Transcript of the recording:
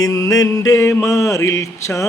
ഇന്നെന്റെ മാറിൽ.